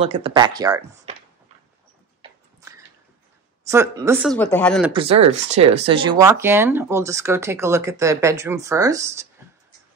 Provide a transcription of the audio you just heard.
Look at the backyard. So this is what they had in the preserves too. So as you walk in, we'll just go take a look at the bedroom first.